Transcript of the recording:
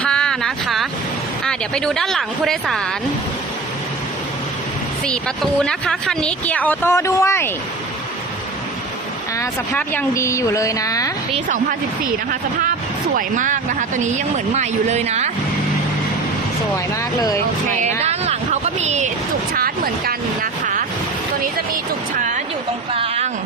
ผ้านะคะ เดี๋ยวไปดูด้านหลังผู้โดยสาร 4 ประตูนะคะ คันนี้เกียร์ออโต้ด้วย สภาพยังดีอยู่เลยนะ ปี 2014 นะคะ สภาพสวยมากนะคะ ตัวนี้ยังเหมือนใหม่อยู่เลยนะ สวยมากเลย โอเค ใหม่มาก ด้านหลังเขาก็มีจุกชาร์จเหมือนกันนะคะ ตัวนี้จะมีจุกชาร์จอยู่ตรงกลาง